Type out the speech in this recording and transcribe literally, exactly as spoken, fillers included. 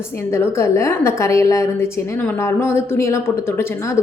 எந்த அளவுக்கு அதில் அந்த கரையெல்லாம் இருந்துச்சுன்னு. நம்ம நார்மலாக வந்து துணியெல்லாம் போட்டு தொடச்சோன்னா அது.